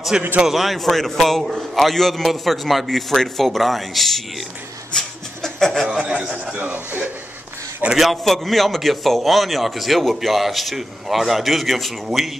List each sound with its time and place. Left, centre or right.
0.1 s a man's voice: centre
0.5 s a man's voice: centre
4.9 s a sound: centre
5.7 s chuckle: centre
6.2 s a sound: centre
6.5 s speech: right
7.9 s a man's voice: centre